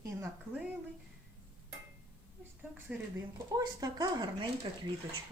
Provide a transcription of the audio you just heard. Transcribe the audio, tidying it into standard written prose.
І наклеїли ось так серединку. Ось така гарненька квіточка.